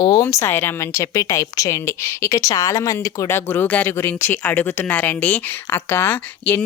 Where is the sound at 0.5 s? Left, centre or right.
Left.